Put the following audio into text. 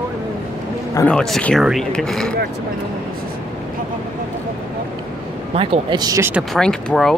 Oh no, it's security. Michael, it's just a prank, bro.